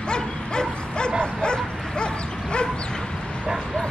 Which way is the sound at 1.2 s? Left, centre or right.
Left.